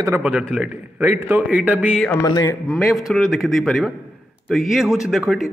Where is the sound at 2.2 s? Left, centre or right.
Left.